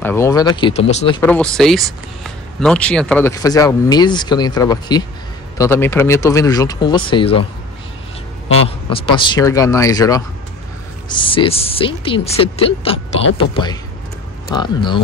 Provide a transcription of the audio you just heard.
Mas vamos vendo aqui, tô mostrando aqui pra vocês. Não tinha entrado aqui, fazia meses que eu não entrava aqui. Então também pra mim eu tô vendo junto com vocês, ó. Ó, umas pastinhas organizer, ó. 60, 70 pau, papai. Ah, não.